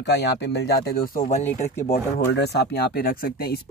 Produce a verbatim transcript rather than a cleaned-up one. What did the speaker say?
का यहाँ पे मिल जाते हैं दोस्तों। वन लीटर के बॉटल होल्डर्स आप यहाँ पे रख सकते हैं। इस।